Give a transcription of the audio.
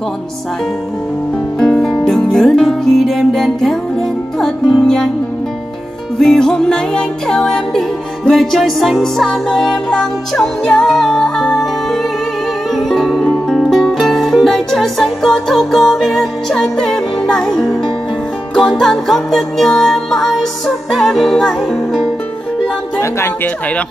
Còn xanh, đừng nhớ nữa khi đêm đen kéo đến thật nhanh. Vì hôm nay anh theo em đi về trời xanh xa nơi em đang trông nhớ anh. Này trời xanh có thấu có biết trái tim này còn than khóc tiếc nhớ em mãi suốt đêm ngày. Làm thế Đấy, các anh chị thấy không?